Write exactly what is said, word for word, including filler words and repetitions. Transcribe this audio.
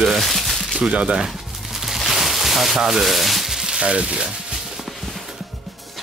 的塑胶袋，咔咔的开了起来。